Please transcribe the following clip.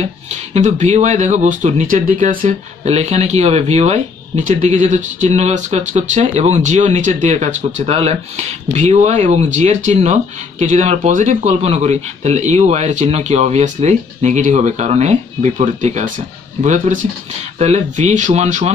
কিন্তু V Y দেখো বস্তুর নিচের দিকে আছে, তাহলে এখানে কি হবে? ভি ওয়াই নিচের দিকে যেহেতু চিহ্ন কাজ করছে এবং জিও নিচের দিকে কাজ করছে, তাহলে ভি ওয়াই এবং জি এর চিহ্নকে যদি আমরা পজিটিভ কল্পনা করি, তাহলে U Y এর চিহ্ন কি অবভিয়াসলি নেগেটিভ হবে, কারণ এ বিপরীত দিকে আছে। বুঝতে পেরেছি? তাহলে ভি সমান সমান।